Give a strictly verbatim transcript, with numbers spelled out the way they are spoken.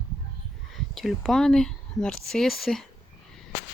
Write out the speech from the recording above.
Тюльпани, нарциси.